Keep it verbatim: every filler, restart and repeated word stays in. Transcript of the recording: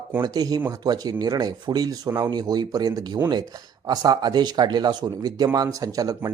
कोणतेही महत्त्वाचे निर्णय पुढील सुनावणी होईपर्यंत घेऊ नयेत असा आदेश काढलेला असून विद्यमान संचालक मंडळ.